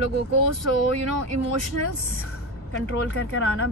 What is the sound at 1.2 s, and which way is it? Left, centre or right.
Speech, right.